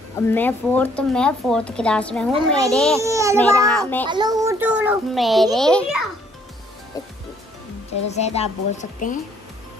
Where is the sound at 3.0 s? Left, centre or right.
Centre.